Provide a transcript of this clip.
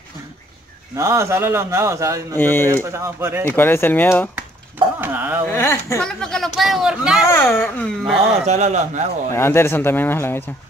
No, solo los nuevos, ¿sabes? Nosotros ya pasamos por eso. ¿Y cuál es el miedo? No, nada, güey. Solo porque lo pueden ahorcar. No, solo los nuevos. Anderson también nos lo han hecho.